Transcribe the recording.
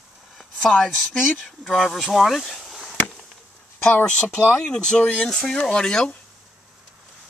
5-speed, drivers wanted. Power supply and auxiliary in for your audio.